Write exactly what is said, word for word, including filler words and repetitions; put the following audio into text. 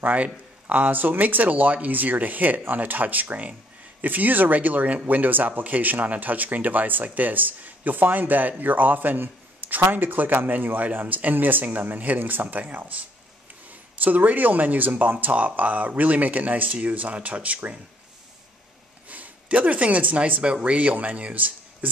Right? Uh, so it makes it a lot easier to hit on a touchscreen. If you use a regular Windows application on a touchscreen device like this, you'll find that you're often trying to click on menu items and missing them and hitting something else. So the radial menus in BumpTop uh, really make it nice to use on a touchscreen. The other thing that's nice about radial menus is